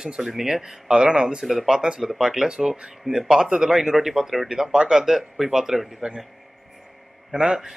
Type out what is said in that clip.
சொல்லியிருந்தீங்க. அதெல்லாம் நான் வந்து சிலதை பார்த்தேன், சிலதை பார்க்கல. ஸோ இந்த பார்த்ததெல்லாம் இன்னொரு வாட்டி பார்த்துட வேண்டியதான், பார்க்காத போய் பார்த்துட வேண்டியதாங்க. ஏன்னா